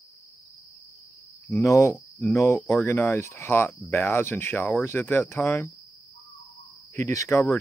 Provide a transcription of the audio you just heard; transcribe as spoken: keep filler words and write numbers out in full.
No, no organized hot baths and showers at that time. He discovered